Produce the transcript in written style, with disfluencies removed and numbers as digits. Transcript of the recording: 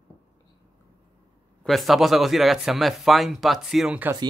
Questa posa così, ragazzi, a me fa impazzire un casino.